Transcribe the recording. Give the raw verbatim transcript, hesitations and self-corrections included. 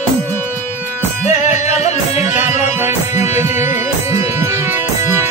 એ કલમની ખ્યાલો.